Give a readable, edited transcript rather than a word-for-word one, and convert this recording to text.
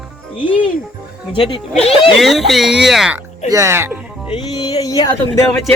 อีมึงเช็ดดิ อีอ่ะแย่ อีอีเอาตรงเดิมมาเช็ด